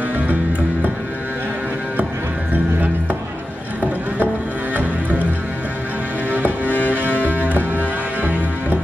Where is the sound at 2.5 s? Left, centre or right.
Right.